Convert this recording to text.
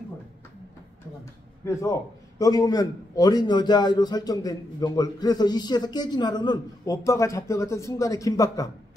거예요. 그래서 여기 보면 어린 여자아이로 설정된 이런 걸, 그래서 이 시에서 깨진 화로는 오빠가 잡혀갔던 순간의 긴박감.